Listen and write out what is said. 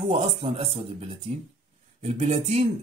هو أصلا أسود البلاتين؟ البلاتين.